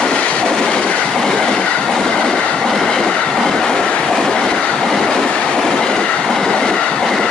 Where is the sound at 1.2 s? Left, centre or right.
Centre.